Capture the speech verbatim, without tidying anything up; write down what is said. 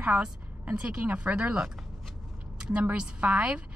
House and taking a further look. Numbers five.